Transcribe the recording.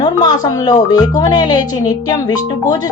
ధనుర్మాసంలో వేకువనే లేచి నిత్యం విష్ణు పూజ.